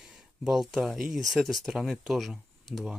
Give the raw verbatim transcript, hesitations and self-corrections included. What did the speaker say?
болта. И с этой стороны тоже два.